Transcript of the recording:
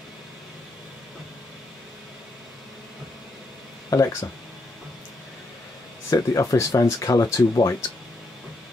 Alexa, set the office fan's colour to white.